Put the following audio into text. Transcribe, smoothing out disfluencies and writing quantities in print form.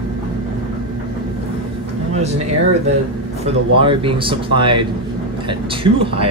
There's an error that for the water being supplied at too high